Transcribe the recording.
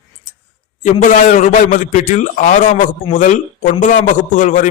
80,000 ரூபாய் மதிப்பீட்டில் 6ஆம் வகுப்பு முதல் 9ஆம் வகுப்புகள் வரை.